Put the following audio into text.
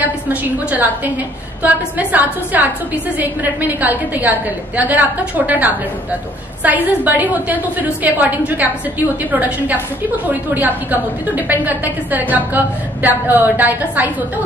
आप इस मशीन को चलाते हैं तो आप इसमें 700 से 800 पीसेस एक मिनट में निकाल के तैयार कर लेते हैं, अगर आपका छोटा टैबलेट होता है तो। साइजेस बड़े होते हैं तो फिर उसके अकॉर्डिंग जो कैपेसिटी होती है, प्रोडक्शन कैपेसिटी, वो थोड़ी थोड़ी आपकी कम होती है। तो डिपेंड करता है किस तरह का आपका डाई का साइज होता है।